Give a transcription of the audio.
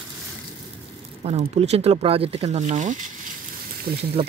మనం పులిచింతల ప్రాజెక్టు కింద ఉన్నాము. పులిచింతల.